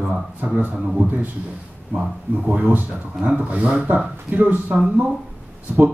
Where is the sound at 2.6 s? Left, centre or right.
Right.